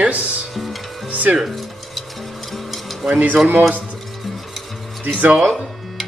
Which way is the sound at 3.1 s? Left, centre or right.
Right.